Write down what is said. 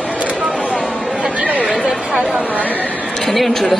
他知道有人在拍他吗？肯定知道。